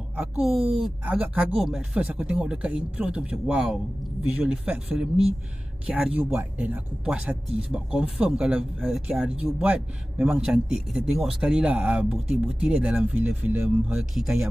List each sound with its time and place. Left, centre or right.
0.1 s speech: centre
0.5 s speech: right
0.7 s speech: centre